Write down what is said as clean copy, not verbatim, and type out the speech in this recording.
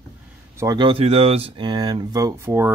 So I'll go through those and vote for